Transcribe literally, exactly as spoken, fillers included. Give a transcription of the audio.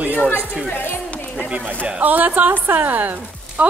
Yours too, would be my guess. Oh, that's awesome. Oh,